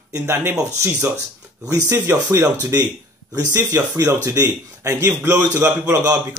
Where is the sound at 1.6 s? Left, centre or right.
Right.